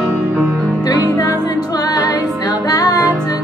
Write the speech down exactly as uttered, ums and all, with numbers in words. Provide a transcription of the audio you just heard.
Three thousand twice, now that's a